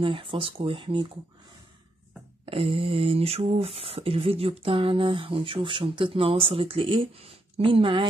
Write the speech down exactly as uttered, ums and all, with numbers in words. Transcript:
يحفظكم ويحميكم. آه نشوف الفيديو بتاعنا ونشوف شنطتنا وصلت لإيه. مين معايا؟